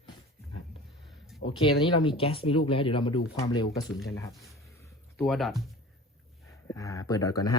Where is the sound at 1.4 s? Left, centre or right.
Centre.